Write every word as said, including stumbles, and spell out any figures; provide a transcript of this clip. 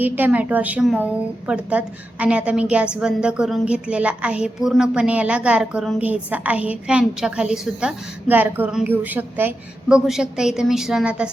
Tomato असे मऊ पडतात. आणि आता मी गॅस बंद करून घेतलेला आहे. पूर्णपणे याला गार करून घ्यायचा आहे. फॅनच्या खालीसुद्धा गार करून घेऊ शकताय. बघू शकता, इथं मिश्रण आता.